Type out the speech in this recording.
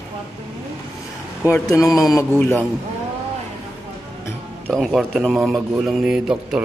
Kwarto ng mga magulang. Ito ang kwarto ng mga magulang ni Dr.